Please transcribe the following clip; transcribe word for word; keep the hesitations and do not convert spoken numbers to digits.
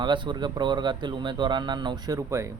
मागासवर्ग प्रवर्गातील उमेदवारांना नऊशे रुपये.